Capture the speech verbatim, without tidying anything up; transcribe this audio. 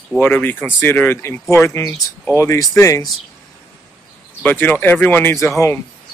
What are we considered important? All these things. But you know, everyone needs a home.